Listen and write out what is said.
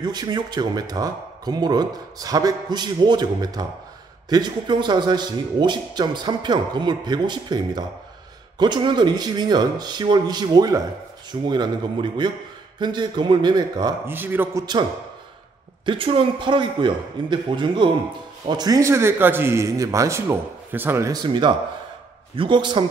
66제곱미터, 건물은 495제곱미터, 대지 구평수 안산시 50.3평, 건물 150평입니다. 건축연도는 22년 10월 25일 날 준공이 났는 건물이고요. 현재 건물 매매가 21억 9천, 대출은 8억 있고요. 임대보증금 주인세대까지 이제 만실로 계산을 했습니다. 6억